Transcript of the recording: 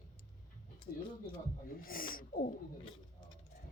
여러 개가 다 연구를 오. 되는 다.